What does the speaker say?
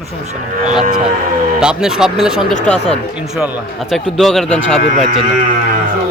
সমস্যা নেই। আচ্ছা, তো আপনি সব মিলে সন্তুষ্ট আছেন? ইনশাল্লাহ। আচ্ছা, একটু দোয়া করে দেন শাহাবুর ভাইয়ের জন্য।